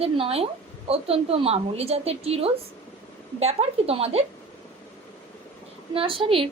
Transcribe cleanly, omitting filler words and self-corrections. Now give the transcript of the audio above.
নয়ও, অত্যন্ত মামুলি জাতের টি রোজ। ব্যাপার কি তোমাদের? নার্সারির।